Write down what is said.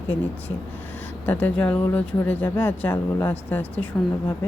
নিচ্ছি, তাতে জলগুলো ঝরে যাবে আর চালগুলো আস্তে আস্তে সুন্দরভাবে।